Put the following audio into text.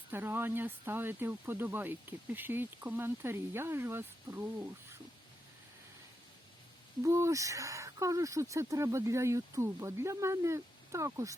Старання ставити вподобайки, пишіть коментарі, я ж вас прошу. Бо ж кажу, що це треба для Ютуба. Для мене також.